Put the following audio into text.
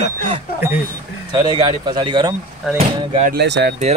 थोरै गाडी पछाडि गरौँ अनि यहाँ गाडीलाई साइड दिएर।